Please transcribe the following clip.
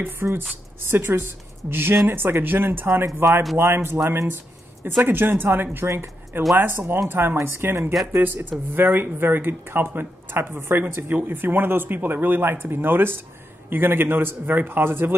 Grapefruits, citrus, gin. It's like a gin and tonic vibe, limes, lemons. It's like a gin and tonic drink. It lasts a long time on my skin, and get this, it's a very, very good compliment type of a fragrance. If you're one of those people that really like to be noticed, you're gonna get noticed very positively.